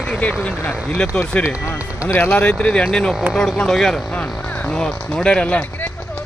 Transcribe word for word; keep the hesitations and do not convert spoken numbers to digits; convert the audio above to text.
ಇಲ್ಲೇ ಇಟ್ಕೊಂಡ್ರಿ ನಾನು. ಇಲ್ಲೇ ತೋರ್ಸಿರಿ. ಹಾಂ ಸರ್. ಅಂದ್ರೆ ಎಲ್ಲ ರೈತರು ಇದು ಎಣ್ಣೆ ನೀವು ಫೋಟೋ ಹೊಡ್ಕೊಂಡು ಹೋಗ್ಯಾರ? ಹಾಂ. ನೋ ನೋಡ್ಯಾರ ಎಲ್ಲ.